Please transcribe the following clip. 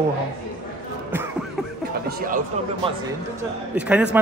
Kann ich die Aufnahme mal sehen, bitte? Ich kann jetzt mal.